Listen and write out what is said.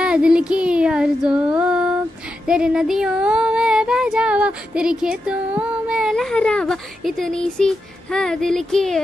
दिल की आरज़ू, तेरी नदियों में बह जावा, तेरी खेतों में लहरावा, इतनी सी है दिल की।